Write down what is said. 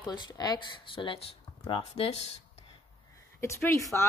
Equals to x. So let's graph this. It's pretty fast.